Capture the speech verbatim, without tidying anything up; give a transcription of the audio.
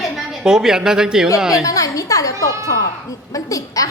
ปูเบียดมาจังจิ๋วหน่อย เปลี่ยนมาหน่อยนี่ตาเดี๋ยวตกขอบมันติดอา